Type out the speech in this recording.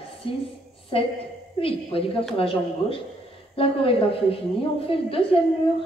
6, 7, 8. Poids du corps sur la jambe gauche. La chorégraphie est finie. On fait le deuxième mur.